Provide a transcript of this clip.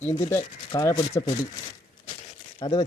ഈന്തിന്റെ കായ പൊടിച്ച പൊടി അത്.